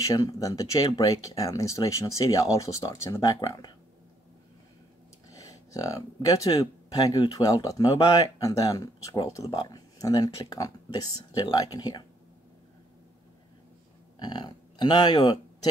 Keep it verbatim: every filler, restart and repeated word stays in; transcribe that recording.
Then the jailbreak and installation of Cydia also starts in the background. So go to pangu twelve dot mobi and then scroll to the bottom and then click on this little icon here. Uh, and now you're